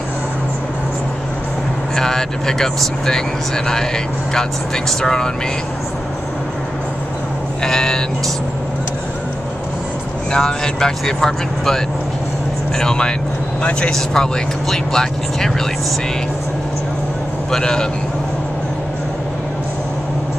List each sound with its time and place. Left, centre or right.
2.0 s speech: centre
7.6 s vehicle: centre
10.3 s speech: centre
13.6 s speech: left
13.8 s speech: centre
17.5 s speech: centre